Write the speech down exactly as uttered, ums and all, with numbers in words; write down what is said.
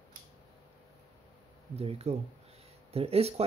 There you go. There is quite